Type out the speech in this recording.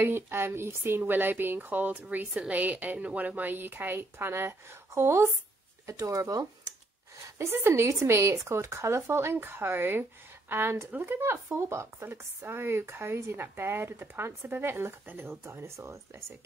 You've seen Willow being hauled recently in one of my UK planner hauls. Adorable. This is a new to me. It's called Colourful & Co. And look at that full box. That looks so cozy. That bed with the plants above it. And look at the little dinosaurs. They're so